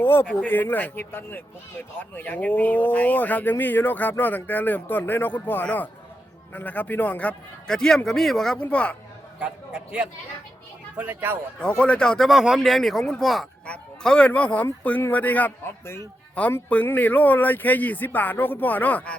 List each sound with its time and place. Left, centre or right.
0.0 s speech: left
7.7 s speech: centre
8.6 s speech: centre
9.4 s a man's voice: centre
11.6 s speech: centre